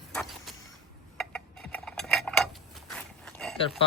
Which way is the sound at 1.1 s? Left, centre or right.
Centre.